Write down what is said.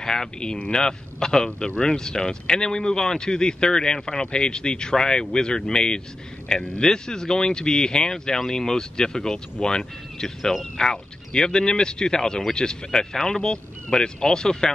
Have enough of the runestones. And then we move on to the third and final page, the Triwizard Maze. And this is going to be hands down the most difficult one to fill out. You have the Nimbus 2000, which is foundable, but it's also